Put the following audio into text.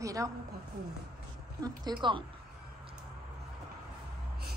พี่เด้า ผักบุ้ง ถือกล้อง